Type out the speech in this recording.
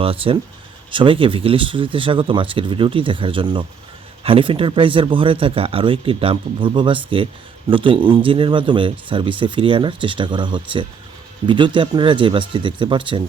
আছেন। সবাইকে ভেহিকেল স্টোরিতে স্বাগতম আজকের ভিডিওটি দেখার জন্য। হানিফ এন্টারপ্রাইজের বহরে থাকা আরও একটি ডাম্প ভলভো বাসকে নতুন ইঞ্জিনের মাধ্যমে সার্ভিসে ফিরিয়ে আনার চেষ্টা করা হচ্ছে। ভিডিওতে আপনারা যে বাসটি দেখতে পাচ্ছেন,